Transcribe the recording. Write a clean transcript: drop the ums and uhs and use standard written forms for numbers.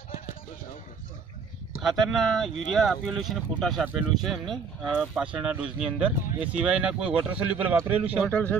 ખાતરના યુરિયા આપેલું છે અને પોટાશ આપેલું છે એમને પાછળના ડોઝની અંદર. એ સિવાયના કોઈ વોટર સોલ્યુબલ વાપરેલું છે? વોટર.